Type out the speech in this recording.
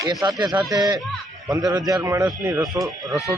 એ સાથે સાથે 15,000 માણસની રસોડું.